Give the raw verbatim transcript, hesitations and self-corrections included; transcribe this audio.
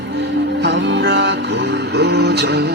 আমরা করব জয়।